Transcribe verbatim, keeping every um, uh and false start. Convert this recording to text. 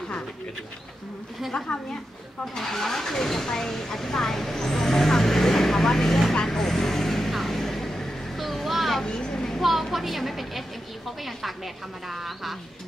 ค่ะ อืมแล้วคราวเนี้ยพอแผนของเราก็คือจะไปอธิบายให้ความรู้ของเขาว่าในเรื่องการอบ ค่ะ คือว่า อย่างนี้ใช่ไหม พวกพวกที่ยังไม่เป็น S M E เขาก็ยังตากแดดธรรมดาค่ะ